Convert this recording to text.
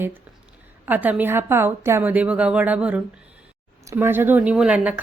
आता मी हा पाव त्यामध्ये बघा वडा भरून माझ्या दोन्ही मुलांना.